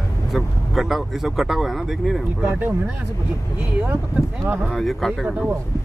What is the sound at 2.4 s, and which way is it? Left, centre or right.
Speech, right.